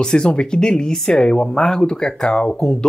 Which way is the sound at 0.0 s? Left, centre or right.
Centre.